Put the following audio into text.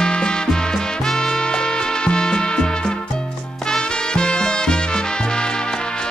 (no speech)